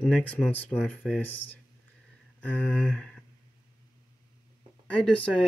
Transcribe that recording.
Next month's Splatfest, I decided.